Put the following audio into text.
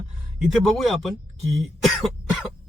इथे बघूया आपण की.